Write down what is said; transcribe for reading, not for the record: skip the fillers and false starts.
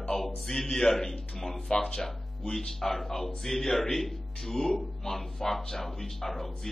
Auxiliary to manufacture, which are auxiliary to manufacture, which are auxiliary.